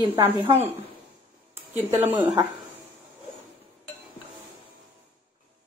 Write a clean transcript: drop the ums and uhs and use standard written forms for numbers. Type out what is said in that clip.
กินตามที่เฮากินแต่ละมื้อค่ะ